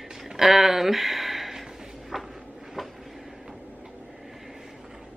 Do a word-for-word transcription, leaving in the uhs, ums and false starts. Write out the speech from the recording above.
Um,